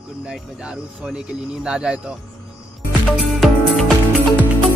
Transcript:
Good night, मैं जा रहा हूँ सोने के लिए, नींद आ जाए तो।